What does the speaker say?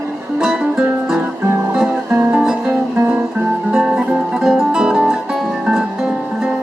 (no speech)